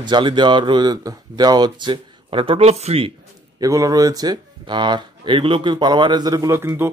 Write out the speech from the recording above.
জালি দেওয়া হচ্ছে, মানে টোটাল ফ্রি এগুলো রয়েছে। আর এইগুলো কিন্তু পালভারাইজারগুলো কিন্তু।